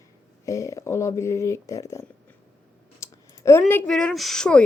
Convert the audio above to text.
Olabilirliklerden. Örnek veriyorum şu oyun.